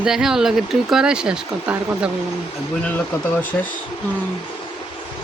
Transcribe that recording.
দেখে ওর লগে তুই করাই শেষ কথা, আর কথা বলবো না। বোনের লোক কথা কওয়া শেষ। হুম।